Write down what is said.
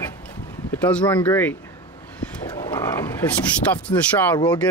It does run great. It's stuffed in the shroud. We'll get